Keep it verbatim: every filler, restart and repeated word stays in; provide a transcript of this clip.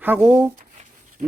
하고.